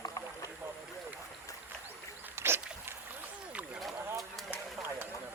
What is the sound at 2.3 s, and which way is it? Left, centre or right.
Boat, right.